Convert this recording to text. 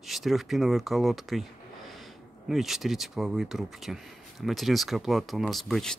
С четырехпиновой колодкой. Ну и 4 тепловые трубки. Материнская плата у нас B4.